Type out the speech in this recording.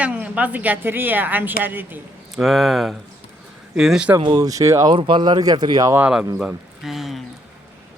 Bazı getiriyor hemşeri değil. He. Eniştem o şey Avrupalıları getiriyor havaalanından. He.